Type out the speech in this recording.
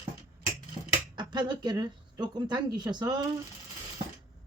앞판 어깨를 조금 당기셔서.